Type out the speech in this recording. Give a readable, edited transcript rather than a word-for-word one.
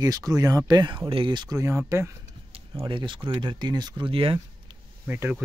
एक स्क्रू यहाँ पे और एक स्क्रू यहाँ पे और एक स्क्रू इधर, 3 स्क्रू दिया है। मीटर।